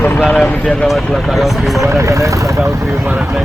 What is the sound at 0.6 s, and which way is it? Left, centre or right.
Speech, centre.